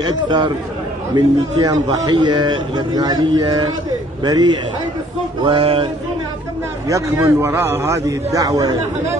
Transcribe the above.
أكثر من 200 ضحية لبنانية بريئة، ويكمن وراء هذه الدعوة.